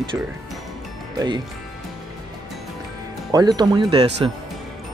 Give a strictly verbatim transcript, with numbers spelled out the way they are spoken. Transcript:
Tá aí. Olha o tamanho dessa.